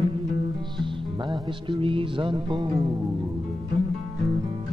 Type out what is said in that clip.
My histories unfold.